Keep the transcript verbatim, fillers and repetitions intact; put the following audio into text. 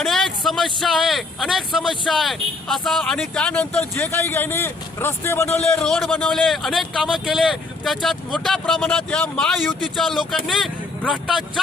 अनेक समस्या आहे, अनेक समस्या आहे असा. आणि त्यानंतर जे काही यांनी रस्ते बनवले, रोड बनवले, अनेक कामं केले, त्याच्यात मोठ्या प्रमाणात या महायुतीच्या लोकांनी भ्रष्टाचार.